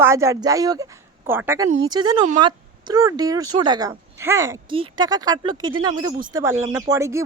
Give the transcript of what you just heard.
বাজার। যাই হোক, ক টাকা নিয়েছে জানো? মাত্র 150 টাকা। হ্যাঁ, কী টাকা কাটলো কে জানে, আমি তো বুঝতে পারলাম না। পরে গিয়ে।